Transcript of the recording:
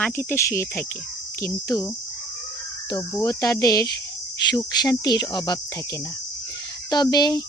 মাটিতে শুয়ে থাকে, কিন্তু তবুও তাদের সুখ শান্তির অভাব থাকে না। তবে।